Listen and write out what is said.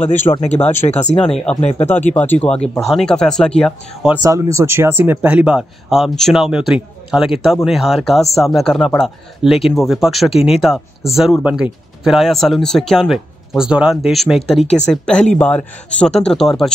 बांग्लादेश लौटने के बाद शेख हसीना ने अपने पिता की पार्टी को आगे बढ़ाने का फैसला किया और साल 1986 में पहली बार आम चुनाव में उतरी। हालांकि तब उन्हें हार का सामना करना पड़ा, लेकिन वो विपक्ष की नेता जरूर बन गई। फिर आया साल 1991। उस दौरान देश में एक तरीके से पहली बार स्वतंत्र तौर पर।